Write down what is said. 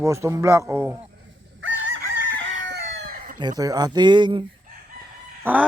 Boston Black, oh. Ito yung ating.